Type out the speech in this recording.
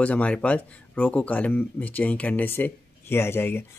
हमारे पास रो को कॉलम में चेंज करने से ये आ जाएगा।